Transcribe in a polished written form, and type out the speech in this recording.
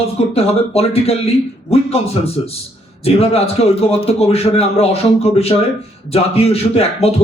করতে হবে politically with consensus. যেভাবে আজকে ঐকমত্য কমিশনে আমরা অসংখ্য বিষয়ে জাতীয় ইস্যুতে একমত।